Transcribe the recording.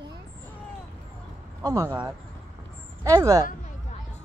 Oh my God. Ava.